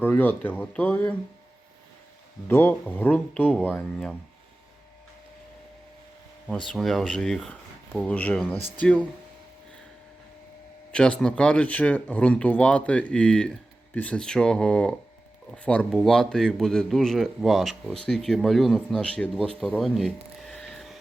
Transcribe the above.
Прольоти готові до ґрунтування. Ось я вже їх положив на стіл. Чесно кажучи, ґрунтувати і після чого фарбувати їх буде дуже важко, оскільки малюнок наш є двосторонній.